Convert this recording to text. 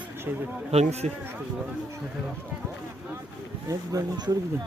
Şeyde. Hangisi? Evet, gel şöyle gidelim.